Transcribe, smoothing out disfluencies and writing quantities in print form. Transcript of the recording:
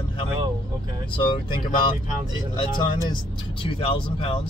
How many? Oh, okay. So think about how many pounds is in a ton? A ton is 2,000 pounds.